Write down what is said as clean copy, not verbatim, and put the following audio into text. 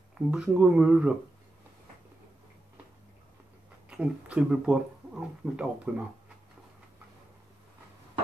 Ein bisschen Gemüse. Und Zwiebel pur. Schmeckt auch prima.